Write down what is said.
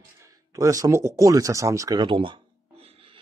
To je samo okolica samskega doma.